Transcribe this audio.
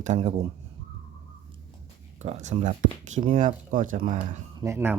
ท่านครับผม ก็สำหรับคลิปนี้นะครับก็จะมาแนะนำ